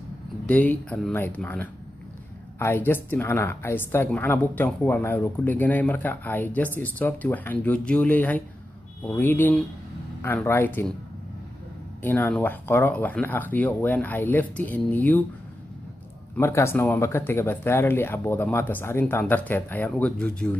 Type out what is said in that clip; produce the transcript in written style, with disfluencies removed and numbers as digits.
Day and night macnaha. I just macnaha I stuck macnaha buugtan ku walnay oo ku dheganay. Marka I just stopped, waxaan joojiyo leeyahay, reading and writing, inaan wax qoro waxna akhriyo, when I left and knew, markaasna waanba ka tegaba, thoroughly about the matters, arrintan darteed ayaan uga joojiyo.